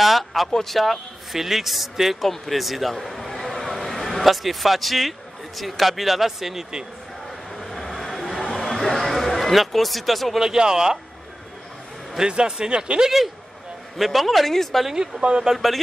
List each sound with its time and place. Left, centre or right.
0.0 s a sound: centre
0.7 s a man's voice: centre
7.5 s a sound: centre
10.4 s speech: centre
12.3 s speech: right
13.9 s a man's voice: centre
14.9 s speech: centre
15.5 s a man's voice: centre